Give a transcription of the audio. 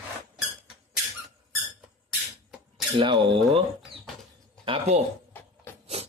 લાવો, આપો.